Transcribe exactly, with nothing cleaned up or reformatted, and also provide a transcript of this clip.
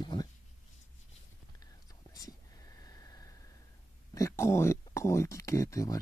もね。そうですし。で、広域系と呼ばれ